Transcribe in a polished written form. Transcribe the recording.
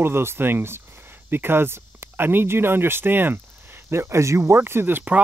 Of those things, because I need you to understand that as you work through this